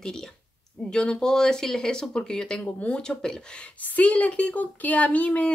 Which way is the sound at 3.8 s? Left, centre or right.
Left.